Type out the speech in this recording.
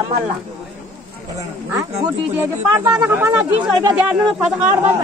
मल्ला। गुड्डी दे प्रधान हमारा 20 रुपया दिया 8 बजे।